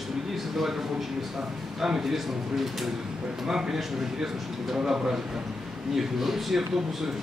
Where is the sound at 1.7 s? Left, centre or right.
Centre.